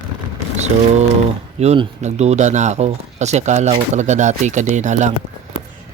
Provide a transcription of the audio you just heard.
So, yun, nagduda na ako kasi akala ko talaga dati kadena lang.